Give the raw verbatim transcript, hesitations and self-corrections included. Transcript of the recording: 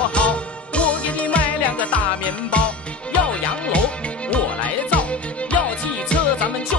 好，我给你买两个大面包，要洋楼我来造，要汽车咱们就。